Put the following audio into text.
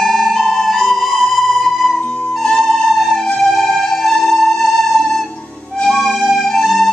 (no speech)